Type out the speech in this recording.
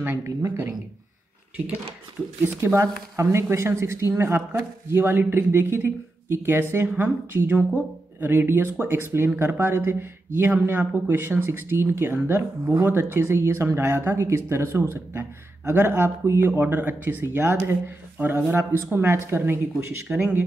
19 में करेंगे, ठीक है। तो इसके बाद हमने क्वेश्चन 16 में आपका ये वाली ट्रिक देखी थी कि कैसे हम चीज़ों को रेडियस को एक्सप्लेन कर पा रहे थे। ये हमने आपको क्वेश्चन 16 के अंदर बहुत अच्छे से ये समझाया था कि किस तरह से हो सकता है। अगर आपको ये ऑर्डर अच्छे से याद है और अगर आप इसको मैच करने की कोशिश करेंगे।